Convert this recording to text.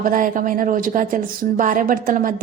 లాభదాయకమైన రోజుగా తెలుస్తుంది. భార్యాభర్తల మధ్య.